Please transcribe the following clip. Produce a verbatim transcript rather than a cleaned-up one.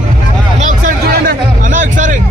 అన్న, ఒకసారి చూడండి అన్న, ఒకసారి.